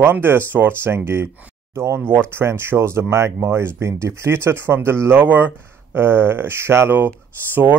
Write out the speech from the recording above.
From the Svartsengi, the onward trend shows the magma is being depleted from the lower shallow source.